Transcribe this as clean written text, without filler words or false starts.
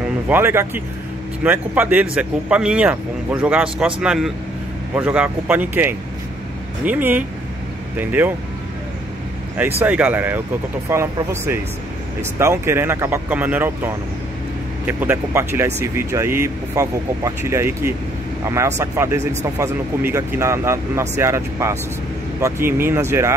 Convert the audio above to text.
Não vão alegar que não é culpa deles, é culpa minha. Vão jogar as costas na... Vão jogar a culpa em quem? Em mim. Entendeu? É isso aí, galera. É o que eu tô falando pra vocês. Eles estão querendo acabar com o caminhoneiro autônomo. Quem puder compartilhar esse vídeo aí, por favor, compartilha aí, que a maior safadeza eles estão fazendo comigo aqui na Seara de Passos. Tô aqui em Minas Gerais.